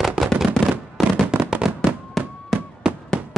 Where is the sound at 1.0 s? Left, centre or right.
Centre.